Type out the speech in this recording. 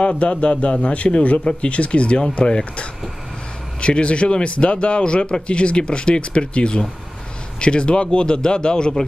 Да, начали, уже практически сделан проект. Через еще 2 месяца, да, уже практически прошли экспертизу. Через 2 года, да, уже практически.